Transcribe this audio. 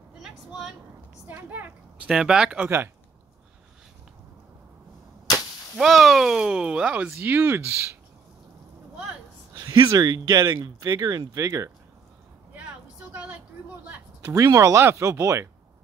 The next one, stand back. Stand back? Okay. Whoa, that was huge. It was. These are getting bigger and bigger. Yeah, we still got like 3 more left. 3 more left, oh boy.